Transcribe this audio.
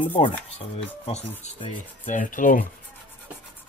The board, so it mustn't stay there too long.